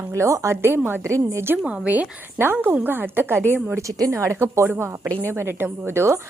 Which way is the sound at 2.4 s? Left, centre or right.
Right.